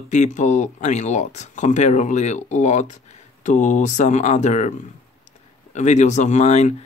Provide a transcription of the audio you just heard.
People, I mean lot, comparably lot to some other videos of mine.